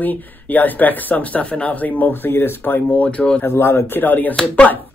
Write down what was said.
You gotta expect some stuff, and obviously mostly it is probably more draws, has a lot of kid audiences, but